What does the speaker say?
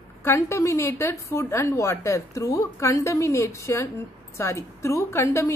Contaminated food and water through contamination, sorry, through.